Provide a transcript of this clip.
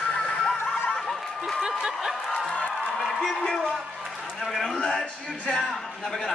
I'm gonna give you up. I'm never gonna let you down. I'm never gonna.